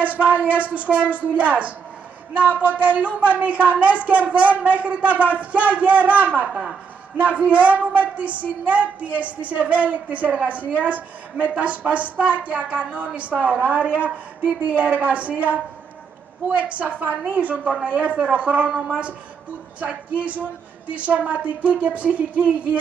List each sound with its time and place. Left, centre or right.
0.0 s a woman's voice: right
6.5 s a woman's voice: centre
7.2 s a woman's voice: right